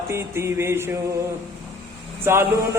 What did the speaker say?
अतिथी वेश चालून.